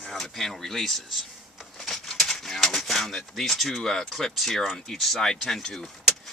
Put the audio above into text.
Now the panel releases. Now we found that these two clips here on each side tend to